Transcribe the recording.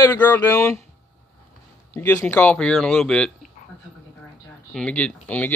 Baby girl doing? You get some coffee here in a little bit. Let's hope we get the right judge. Let me get.